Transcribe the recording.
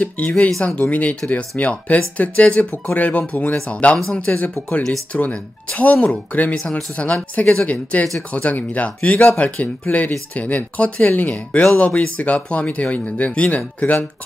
12회 이상 노미네이트 되었으며 베스트 재즈 보컬 앨범 부문에서 남성 재즈 보컬리스트로는 처음으로 그래미상을 수상한 세계적인 재즈 거장입니다. 뷔가 밝힌 playlist에는 커트 엘링의 Where Love Is가 포함이 되어 있는 등 뷔는 그간